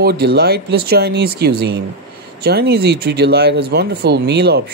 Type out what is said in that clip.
Delight plus Chinese Cuisine. Chinese Eatery Delight has wonderful meal options.